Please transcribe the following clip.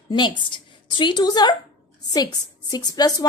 Next, 3 2s are 6. 6 plus 1.